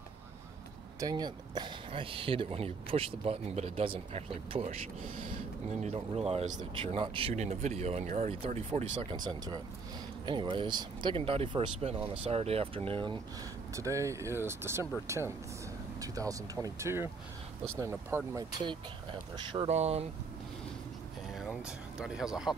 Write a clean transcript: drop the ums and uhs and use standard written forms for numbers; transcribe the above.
Dang it. I hate it when you push the button, but it doesn't actually push. And then you don't realize that you're not shooting a video and you're already 30, 40 seconds into it. Anyways, taking Dottie for a spin on a Saturday afternoon. Today is December 10th, 2022. Listening to Pardon My Take. I have their shirt on. And Dottie has a hot